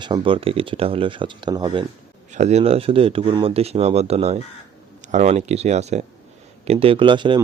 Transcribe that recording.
সম্পর্কে কিছুটা হলেও সচেতন হবেন। স্বাধীনতা শুধু এটুকুর মধ্যেই সীমাবদ্ধ নয়, আরও অনেক কিছুই আছে, কিন্তু এগুলো আসলে।